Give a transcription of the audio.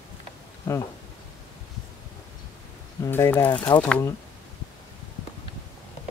Đây là Thảo Thuận.